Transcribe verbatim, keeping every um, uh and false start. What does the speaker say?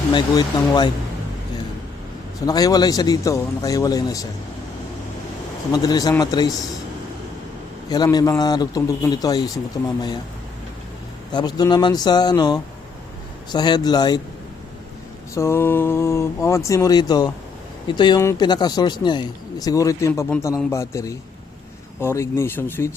May guhit ng white. Ayan. So nakahiwalay siya dito, oh. Nakahiwalay na siya. So madali siyang matrace. Kaya lang may mga dugtong-dugtong dito, ayusin ko ito mamaya. Tapos doon naman sa ano, sa headlight. So, mapapansin mo rito, ito yung pinaka-source niya eh. Siguro ito yung papunta ng battery or ignition switch.